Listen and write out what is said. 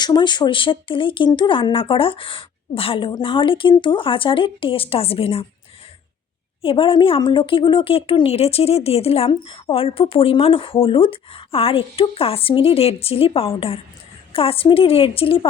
সময় সরিষার তেলেই কিন্তু রান্না করা ভালো, নাহলে কিন্তু আচারের টেস্ট আসবে না। এবার আমি আমলকিগুলোকে একটু নেড়ে চেড়ে দিয়ে দিলাম অল্প পরিমাণ হলুদ আর একটু Kashmiri red chilli powder. Kashmiri red chilli.